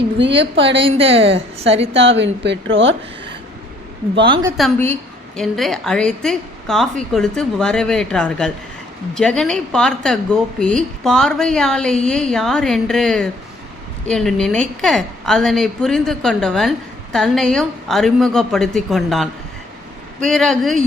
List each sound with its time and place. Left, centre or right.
0.5 s a woman's voice: right
0.9 s a woman's voice: right
1.1 s a woman's voice: right
1.7 s a woman's voice: right
2.0 s a woman's voice: right
4.2 s a woman's voice: centre
4.5 s a woman's voice: centre